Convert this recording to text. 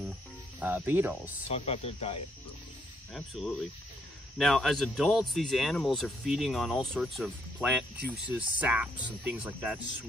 beetles. Talk about their diet. Absolutely. Now, as adults, these animals are feeding on all sorts of plant juices, saps, and things like that.